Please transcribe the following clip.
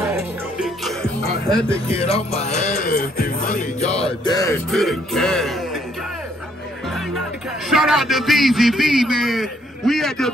I had to get off my ass. 300-yard dash to the cash. Shout out to BZB, man. We at the